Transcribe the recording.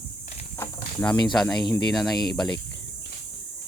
Na minsan ay hindi na naiibalik.